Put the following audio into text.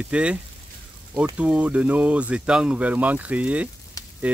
Autour de nos étangs nouvellement créés.